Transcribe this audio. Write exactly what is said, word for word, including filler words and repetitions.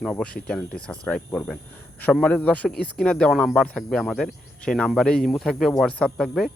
অবশ্যই চ্যানেলটি সাবস্ক্রাইব করবেন। সম্মানিত দর্শক, স্ক্রিনে দেওয়া নাম্বার থাকবে আমাদের, সেই নাম্বারে ইমো থাকবে, হোয়াটসঅ্যাপ থাকবে।